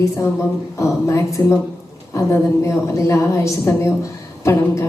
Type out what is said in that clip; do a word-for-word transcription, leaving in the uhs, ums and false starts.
റിലീസാകുമ്പം maximum അന്ന് തന്നെയോ അല്ലെങ്കിൽ ആ ആഴ്ച തന്നെയോ പടം.